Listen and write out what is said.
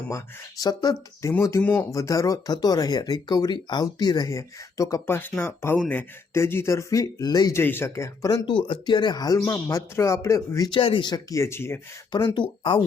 સતત ધીમો ધીમો વધારો થતો રહે, રિકવરી આવતી રહે તો કપાસના ભાવને તેજી તરફી લઈ જઈ શકે. પરંતુ અત્યારે હાલમાં માત્ર આપણે વિચારી શકીએ છીએ, પરંતુ આવું.